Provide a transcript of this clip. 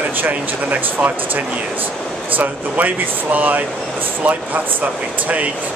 To change in the next 5 to 10 years. So the way we fly, the flight paths that we take,